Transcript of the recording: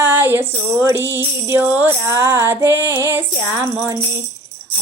છોડી દ્યો રાધે શ્યામને.